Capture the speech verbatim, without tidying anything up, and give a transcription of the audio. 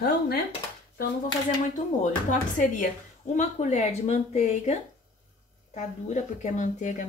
Né? Então, não vou fazer muito molho. Então, aqui seria uma colher de manteiga, tá dura porque a manteiga é